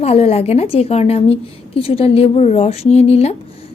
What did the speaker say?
ভালো লাগে না, যে কারণে আমি কিছুটা লেবুর রস নিয়ে নিলাম।